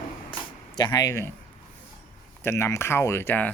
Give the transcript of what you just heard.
จะนำเข้าหรือจะ